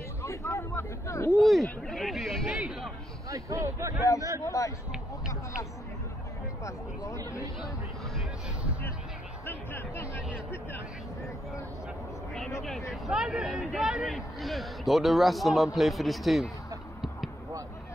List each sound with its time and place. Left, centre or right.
0.2 s a sound: left
1.4 s speech: centre
2.5 s a man's voice: centre
3.3 s speech: right
4.5 s speech: left
6.6 s speech: left
9.5 s speech: left
12.9 s speech: centre